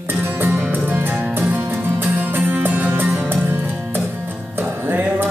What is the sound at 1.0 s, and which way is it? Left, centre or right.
Music, right.